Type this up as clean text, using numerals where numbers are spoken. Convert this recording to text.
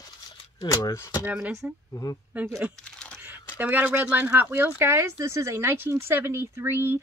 Anyways. Reminiscent? Mm-hmm. Okay. Then we got a Redline Hot Wheels, guys. This is a 1973.